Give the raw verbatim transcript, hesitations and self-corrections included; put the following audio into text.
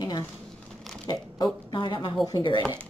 Hang on. Okay. Oh, now I got my whole finger in it.